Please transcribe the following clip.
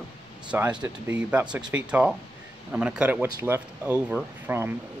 Sized it to be about 6 feet tall. I'm going to cut it what's left over from